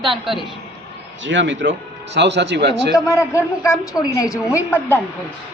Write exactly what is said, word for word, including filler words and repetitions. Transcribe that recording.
મતદાન કરીશ. જી હા મિત્રો, સાવ સાચી વાત છે. હું તો મારા ઘરનું કામ છોડીને આવી છું, હું મતદાન કરીશ.